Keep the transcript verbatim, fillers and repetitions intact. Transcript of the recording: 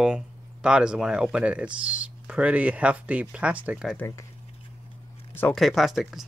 Thought is when I open it, it's pretty hefty plastic, I think. It's okay plastic. It's